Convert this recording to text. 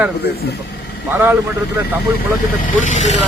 பாராளுமன்றத்துல தமிழ் முழக்கத்தை கொளுத்திட்டு.